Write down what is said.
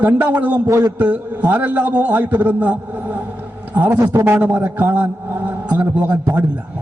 രണ്ടാമതും പോയിട്ട് ആരെല്ലാമോ ആയിട്ട് വരുന്ന RSS പ്രമാണന്മാരെ കാണാൻ അങ്ങനെ പോകാൻ പാടില്ല.